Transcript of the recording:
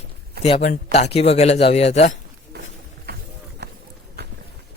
ती आपण टाकी बघायला जाऊया आता.